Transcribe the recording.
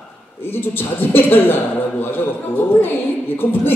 이제 좀 자제해달라라고 하셔갖고 complain. 예, complain.